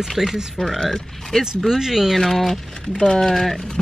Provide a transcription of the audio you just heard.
This place is for us. It's bougie and all, but